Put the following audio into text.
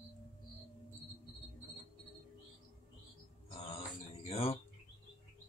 There you go.